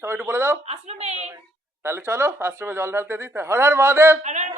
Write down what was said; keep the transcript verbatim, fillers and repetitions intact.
সবাই একটু বলে দাও। আশ্রমে। তাহলে চলো আশ্রমে জল ঢালতে দিই। হর হর মহাদেব। হর হর।